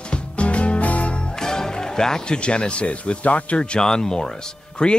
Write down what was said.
Back to Genesis with Dr. John Morris.